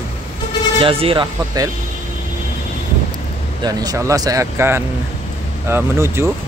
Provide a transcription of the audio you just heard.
Jazirah Hotel. Dan insya Allah saya akan menuju.